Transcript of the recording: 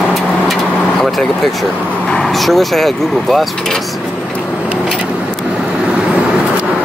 I'm gonna take a picture. Sure wish I had Google Glass for this.